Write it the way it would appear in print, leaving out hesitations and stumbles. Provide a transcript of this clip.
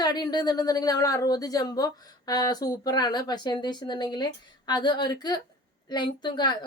തടി ഉണ്ട് എന്നുണ്ടെന്നുണ്ടെങ്കിൽ നമ്മൾ 60 ജംബോ സൂപ്പറാണ്. പക്ഷെ എന്താ വെച്ചിട്ടുണ്ടെങ്കിൽ അത് അവർക്ക് ലെങ്ത്തും.